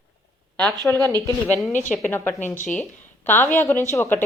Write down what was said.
యాక్చువల్గా నిఖిల్ ఇవన్నీ చెప్పినప్పటి నుంచి కావ్య గురించి ఒకటి.